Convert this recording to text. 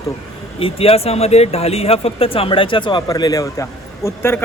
इतिहासामध्ये ढाली ह्या फक्त चामड्याच्याच वापरलेल्या होत्या. उत्तर.